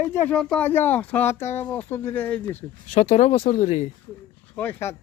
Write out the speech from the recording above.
এই দেশ তো আজ 17 বছর ধরে এই দেশে। 17 বছর ধরে? 6-7।